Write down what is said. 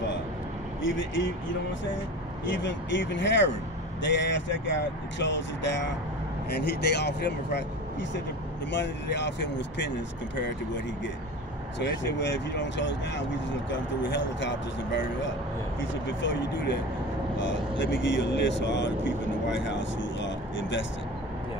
Even you know what I'm saying? Yeah. Even Herron, they asked that guy to close it down, and they offered him a price. He said the money that they offered him was pennies compared to what he get. So they said, well, if you don't close it down, we just gonna come through with helicopters and burn it up. Yeah. He said, before you do that, let me give you a list of all the people in the White House who invested. Yeah.